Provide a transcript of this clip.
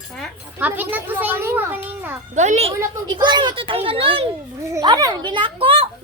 Ha? Hapit na to sa inyo kanina. Gani, ikaw na matutanggalon. Ano, ginako.